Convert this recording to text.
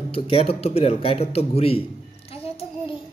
Cat অর্থ বিড়াল, kite অর্থ ঘুড়ি। কাইট অর্থ ঘুড়ি।